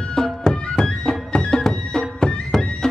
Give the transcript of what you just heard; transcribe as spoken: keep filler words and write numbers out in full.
(no speech)